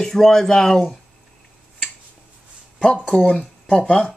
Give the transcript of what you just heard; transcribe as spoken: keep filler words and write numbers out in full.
This Rival popcorn popper.